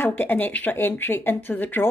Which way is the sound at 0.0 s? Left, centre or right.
Left.